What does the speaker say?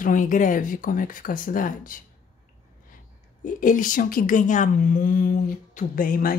Entram em greve, como é que fica a cidade? Eles tinham que ganhar muito bem, mas